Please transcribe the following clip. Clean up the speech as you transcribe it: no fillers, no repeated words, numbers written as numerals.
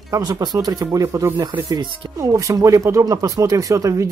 Там же посмотрите более подробные характеристики. Ну, в общем, более подробно посмотрим все это в видео.